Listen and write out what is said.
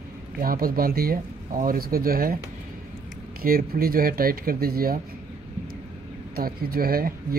यहाँ पर बांधिए और इसको जो है केयरफुली जो है टाइट कर दीजिए आप, ताकि जो है ये।